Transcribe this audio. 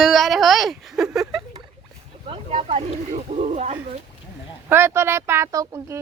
เรือเด้อเฮ้ย เบิ่งเจ้าก่อนหินถูกหัวเบิ่ง เฮ้ย ตัวใดปลาตกเมื่อกี้